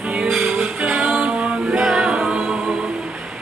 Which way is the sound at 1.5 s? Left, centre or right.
Centre.